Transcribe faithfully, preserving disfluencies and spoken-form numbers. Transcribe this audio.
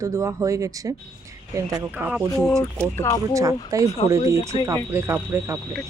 তো দেওয়া হয়ে গেছে। দেখো কাপড় দিয়েছি কত, পুরো চারটাই ভরে দিয়েছি কাপড়ে কাপড়ে কাপড়ে।